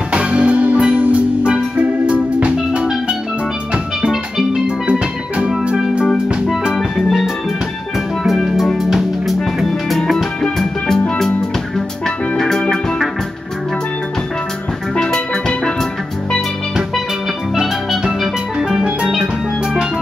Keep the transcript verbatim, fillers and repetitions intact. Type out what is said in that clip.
(no speech)